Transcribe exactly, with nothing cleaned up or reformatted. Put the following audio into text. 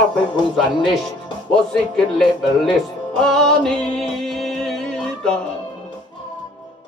Unser Nicht, was ich leben lässt, Anita.